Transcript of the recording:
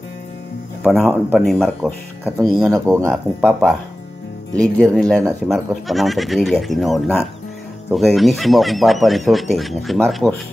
Panahon pa ni Marcos, katong ingon ako nga akong papa, leader nila na si Marcos panahon sa gerilya, tinuod na. So kay mismo akong papa ni sulti nga si Marcos.